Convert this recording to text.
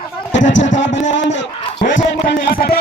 ధన్యవాదాలు.